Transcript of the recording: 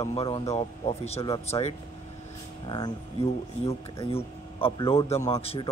Number on the official website, and you upload the marksheet.